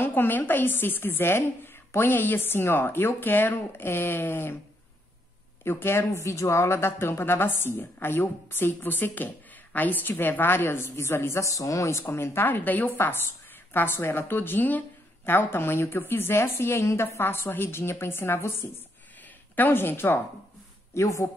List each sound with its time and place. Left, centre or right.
0.0 s speech: left
5.6 s a woman's voice: left
20.9 s a woman's voice: left